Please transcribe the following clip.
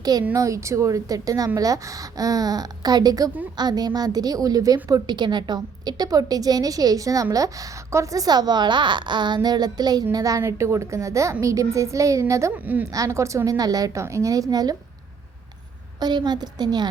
എണ്ണ ഒഴിച്ച് കൊടുത്തിട്ട് നമ്മൾ കടുകും അതേമാതിരി ഉലുവയും പൊട്ടിക്കണം കേട്ടോ. ഇട്ട് പൊട്ടിച്ചതിന് ശേഷം നമ്മൾ കുറച്ച് സവാള നീളത്തിലരിഞ്ഞതാണ് ഇട്ട് കൊടുക്കുന്നത്. മീഡിയം സൈസിലരിഞ്ഞതും ആണ് കുറച്ചും കൂടി നല്ലത് കേട്ടോ. എങ്ങനെ ഇരിഞ്ഞാലും ഒരേമാതിരി തന്നെയാണ്.